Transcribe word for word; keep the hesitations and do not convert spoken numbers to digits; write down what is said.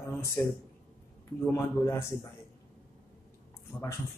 Yon sèl pri. Pri yo mande w la, se bay. W ap achte yon.